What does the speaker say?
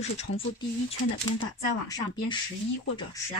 就是重复第一圈的编法，再往上编11或者12。